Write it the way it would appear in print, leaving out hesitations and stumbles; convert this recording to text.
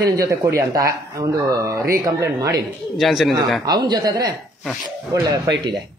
ಜೊತೆ ಕೊಡಿ ಅಂತ ಒಂದು ರೀ ಕಂಪ್ಲೇಂಟ್ ಮಾಡಿ. ಜಾನ್ಸನ್ ಜೊತೆ. ಅವನ ಜೊತೆ ಆದ್ರೆ ಒಳ್ಳೆ ಫೈಟ್ ಇದೆ.